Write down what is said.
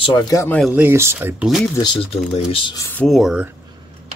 So I've got my lace. I believe this is the lace for